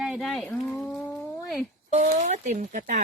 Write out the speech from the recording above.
ได้ โอ้ย โอ้ย เต็มกระตา